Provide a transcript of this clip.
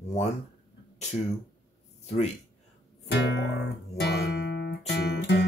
1, 2, 3, 4, 1, 2, and.